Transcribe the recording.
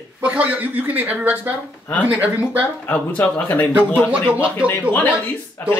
But Kel, you can name every Rex battle? Huh? You can name every Mook battle? We talk. I can name one. I can name one at least.